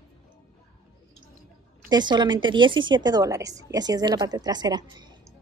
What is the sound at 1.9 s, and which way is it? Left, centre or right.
A woman's voice, centre.